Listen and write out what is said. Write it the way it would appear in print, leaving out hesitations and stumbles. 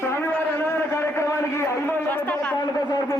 స్వామివారి అన్నదాన కార్యక్రమానికి 500 రూపాయల కానుక సమర్పించారు.